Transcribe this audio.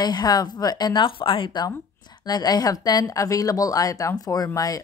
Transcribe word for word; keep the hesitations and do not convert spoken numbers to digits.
I have enough item, like I have ten available item for my